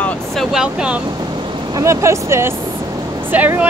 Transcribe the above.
So welcome. I'm gonna post this so everyone.